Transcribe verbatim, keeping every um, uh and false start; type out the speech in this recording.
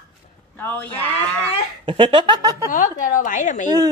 Đôi già. Hớt ra đôi bảy là mày.